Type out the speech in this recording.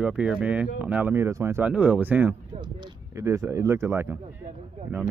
Up here, man, on Alameda 22. I knew it was him. It looked like him. You know what I mean?